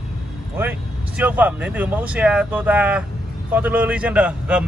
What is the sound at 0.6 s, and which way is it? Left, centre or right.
A man's voice, centre.